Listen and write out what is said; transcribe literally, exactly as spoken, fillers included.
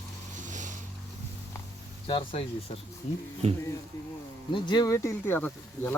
चार साईज आहे सर. नाही, जे वेट येईल ते आता याला.